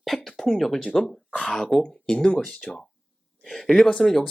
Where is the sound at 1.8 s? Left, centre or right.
Centre.